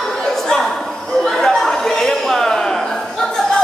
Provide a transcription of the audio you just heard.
So ahu, bra pa deɛ ɛyɛ paa.